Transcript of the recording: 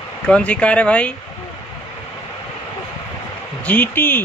कौन सी कार है भाई? जीटी।